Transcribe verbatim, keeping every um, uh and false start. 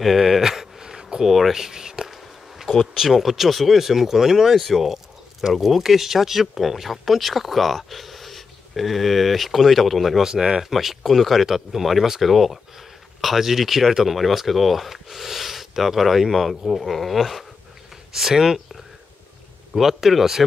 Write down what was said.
えー、これ、こっちもこっちもすごいんですよ。向こう何もないんですよ。だから合計なな、はちじゅっぽん、ひゃっぽん近くか。えー、引っこ抜いたことになりますね。まあ、引っこ抜かれたのもありますけど、かじり切られたのもありますけど、だから今、こう、うん、千、植わってるのはせん。